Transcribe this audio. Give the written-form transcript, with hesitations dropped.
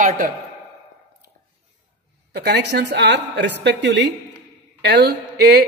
Starter. The connections are respectively L, A.